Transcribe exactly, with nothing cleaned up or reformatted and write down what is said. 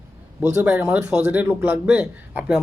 বলছে ভাই আমাদের ফজেটের লোক লাগবে, আপনি।